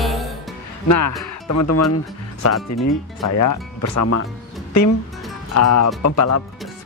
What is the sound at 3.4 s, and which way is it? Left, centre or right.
Speech, left.